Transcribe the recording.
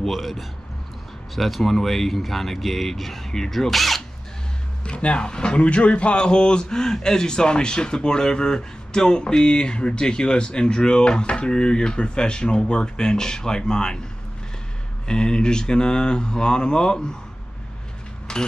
Wood. So that's one way you can kind of gauge your drill bit. Now, when we drill your pilot holes, as you saw me shift the board over, don't be ridiculous and drill through your professional workbench like mine. And you're just gonna line them up.